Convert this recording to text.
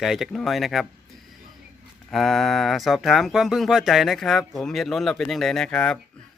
กลจักหน้อยนะครับ สอบถามความพึงพอใจนะครับ ผมเฮ็ดล้นเราเป็นยังไงนะครับ